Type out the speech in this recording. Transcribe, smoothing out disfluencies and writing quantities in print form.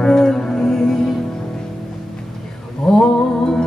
Eli.